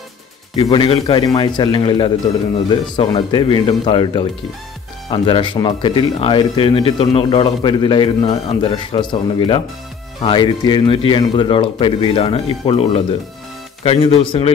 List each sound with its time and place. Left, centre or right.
0.6 s speech: left